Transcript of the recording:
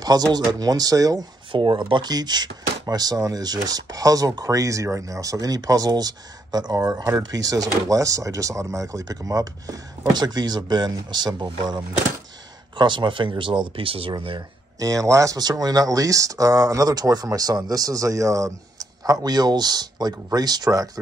Puzzles at one sale for $1 each. My son is just puzzle crazy right now. So any puzzles that are 100 pieces or less, I just automatically pick them up. Looks like these have been assembled, but I'm crossing my fingers that all the pieces are in there. And last but certainly not least, another toy for my son. This is a Hot Wheels like racetrack.